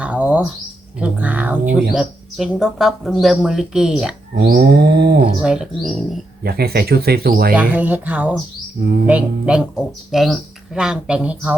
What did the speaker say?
าวชุดขาวชุดแบบเป็นป๊บๆแบบเหมือนลิเกอ่ะ โอ้ สวยแล้วก็มีนี่ อยากให้ใส่ชุดสวย อยากให้เขา ๆ แต่งอกแต่งร่างแต่งให้เขา